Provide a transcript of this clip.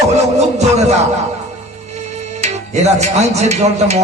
হলো উদ্ধরেরা, এরা ছাইচের জলটা।